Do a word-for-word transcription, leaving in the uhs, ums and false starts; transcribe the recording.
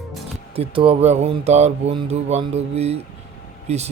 তীর্থবাবু এখন তার বন্ধু বান্ধবী পিসি।